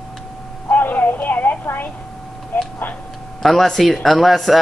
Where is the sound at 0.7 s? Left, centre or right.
Left.